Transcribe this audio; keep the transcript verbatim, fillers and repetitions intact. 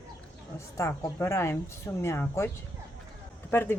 Ось так обираємо всю м'якоть. Тепер дивіться.